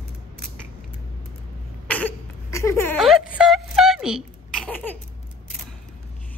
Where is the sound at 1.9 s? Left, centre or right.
Centre.